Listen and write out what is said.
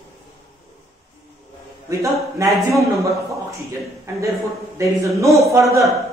With a maximum number of oxygen, and therefore there is a no further.